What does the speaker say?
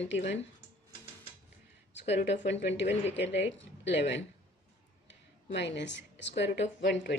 Square root of 121 we can write 11 minus square root of 120.